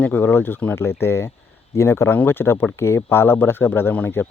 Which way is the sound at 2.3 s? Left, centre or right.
Left.